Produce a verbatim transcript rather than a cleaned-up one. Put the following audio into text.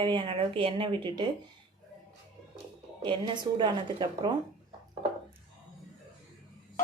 தேவையான அளவுக்கு எண்ணெய் விட்டுட்டு எண்ணெய் சூடானதுக்கப்புறம்.